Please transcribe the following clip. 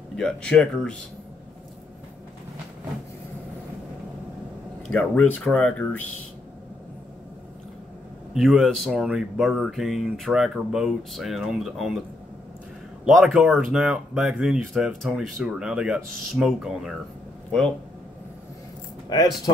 You got Checkers. You got Ritz Crackers, U.S. Army, Burger King, Tracker Boats, and on the a lot of cars now back then used to have Tony Stewart. Now they got smoke on there. Well, that's